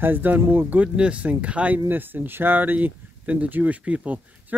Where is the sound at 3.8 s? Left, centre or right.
Right.